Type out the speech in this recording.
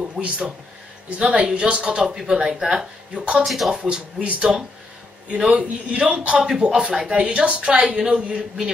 Wisdom. It's not that you just cut off people like that. You cut it off with wisdom. You don't cut people off like that. You just try, you minimize.